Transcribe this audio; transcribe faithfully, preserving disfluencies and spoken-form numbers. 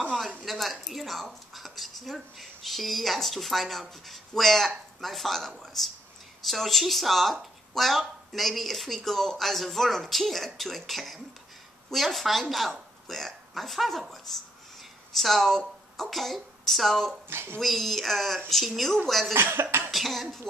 Mama never, you know, she has to find out where my father was. So she thought, well, maybe if we go as a volunteer to a camp, we'll find out where my father was. So, okay, so we, uh, she knew where the camp.